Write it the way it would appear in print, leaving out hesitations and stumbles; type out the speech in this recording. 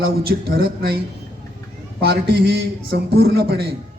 उचित ठरत नाही. पार्टी ही संपूर्णपणे.